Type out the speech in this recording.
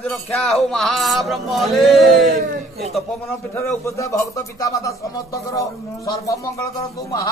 ରକ୍ଷା ହଉ ମହାବ୍ରହ୍ମ। ଏ ତପୋବନ ପୀଠରେ ଉପସ୍ଥିତ ଭକ୍ତ ପିତାମାତା ସମସ୍ତଙ୍କର ସର୍ବମଙ୍ଗଳ କରନ୍ତୁ। ମହା।